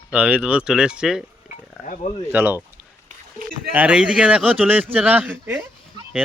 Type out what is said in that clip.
অমিত বোস চলে এসছে, চলো। আর এইদিকে দেখো চলে এসছে না।